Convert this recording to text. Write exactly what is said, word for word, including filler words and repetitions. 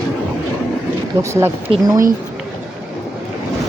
Looks like Pinoy.